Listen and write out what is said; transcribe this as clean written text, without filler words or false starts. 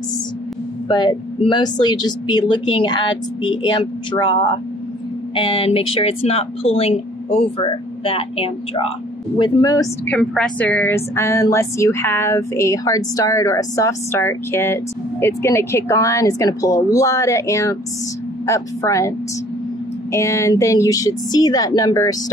But mostly just be looking at the amp draw and make sure it's not pulling over that amp draw. With most compressors, unless you have a hard start or a soft start kit, it's gonna kick on, it's gonna pull a lot of amps up front, and then you should see that number